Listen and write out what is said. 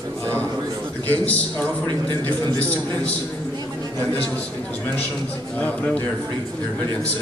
The games are offering 10 different disciplines, and as it was mentioned, they are free, they are very accessible.